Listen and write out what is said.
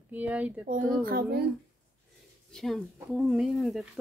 Aquí hay de O un jabón. todo, Miren. Champú, miren, de todo.